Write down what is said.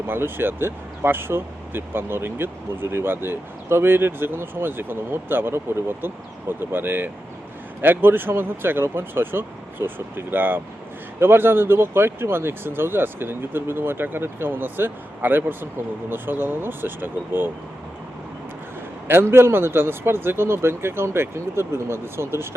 মালয়েশিয়াতে 553 রিঙ্গিত মজুরি বাদে। তবে এই রেট যে কোনো সময় যে কোনো মুহূর্তে আবারও পরিবর্তন হতে পারে। এক ভরি সমান হচ্ছে 11.664 গ্রাম। এবার জানিয়ে দেবো কয়েকটি মানি এক্সচেঞ্জ হাউসে আজকে রিঙ্গিতের বিনিময়ে টাকা রেট কেমন আছে, 2.5% প্রণোদনা সহ জানানোর চেষ্টা করব। NBL money transfer যে কোনো ব্যাংক অ্যাকাউন্টে এক রিঙ্গিতের বিনিময়ে দিচ্ছে 29।